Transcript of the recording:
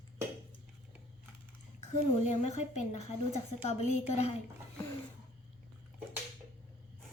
คือหนูเรียงไม่ค่อยเป็นนะคะ ดูจากสตรอเบอรี่ก็ได้